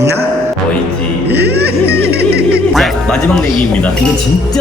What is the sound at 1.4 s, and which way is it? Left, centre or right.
Music, right.